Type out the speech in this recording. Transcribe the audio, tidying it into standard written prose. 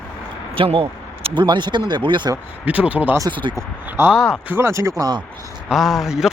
그냥 뭐 물 많이 샜겠는데 모르겠어요. 밑으로 도로 나왔을 수도 있고. 아, 그걸 안 챙겼구나. 아, 이렇.